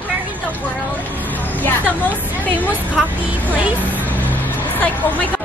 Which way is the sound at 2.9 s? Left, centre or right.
Right.